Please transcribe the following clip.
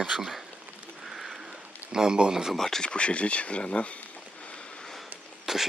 W sumie na ambonę zobaczyć, posiedzieć z rana. Co się